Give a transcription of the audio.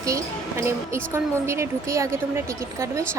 মানে ইস্কন মন্দিরে ঢুকেই আগে তোমরা টিকিট কাটবে।